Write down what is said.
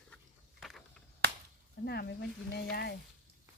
เอาน้ำให้เพิ่นกินแน่ยาย